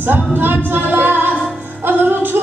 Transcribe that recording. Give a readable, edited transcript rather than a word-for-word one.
Sometimes I laugh a little too.